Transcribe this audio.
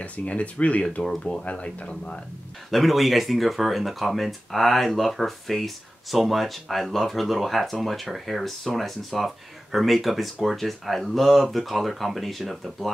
And it's really adorable. I like that a lot. Let me know what you guys think of her in the comments. I love her face so much. I love her little hat so much. Her hair is so nice and soft. Her makeup is gorgeous. I love the color combination of the black.